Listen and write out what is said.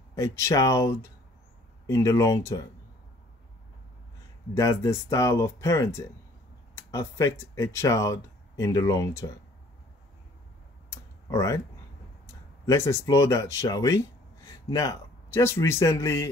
a child in the long term? Does the style of parenting affect a child in the long term? All right, let's explore that, shall we? Now, just recently,